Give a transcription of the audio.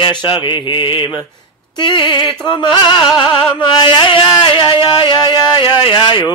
ישרים תתרומם, איי איי איי איי איי איי איי איי.